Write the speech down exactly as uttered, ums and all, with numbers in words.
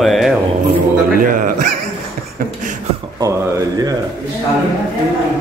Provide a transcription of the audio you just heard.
É, olha. Olha.